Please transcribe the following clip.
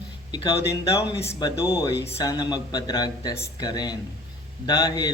Ikaw din daw, Miss Badoy, sana magpa-drug test ka rin. Dahil